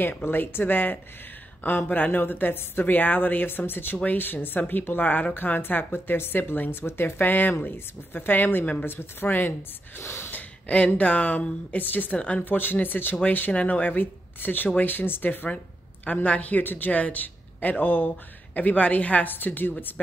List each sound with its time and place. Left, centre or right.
0.2 s a woman's voice: left
9.9 s gasp: left
10.3 s a sound: left
11.0 s a woman's voice: left
12.2 s speech: left
12.4 s a woman's voice: left